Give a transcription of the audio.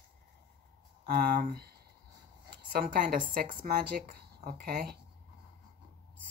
Some kind of sex magic, okay?